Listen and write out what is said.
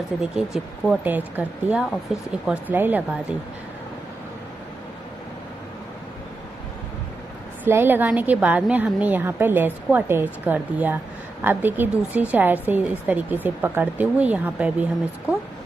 से देखिए जिप को अटैच कर दिया और फिर एक और सिलाई लगा दी। सिलाई लगाने के बाद में हमने यहाँ पे लेस को अटैच कर दिया। अब देखिए दूसरी साइड से इस तरीके से पकड़ते हुए यहाँ पे भी हम इसको